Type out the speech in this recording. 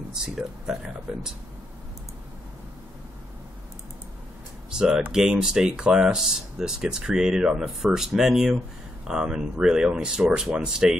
You can see that that happened. It's a GameState class. This gets created on the first menu and really only stores one state.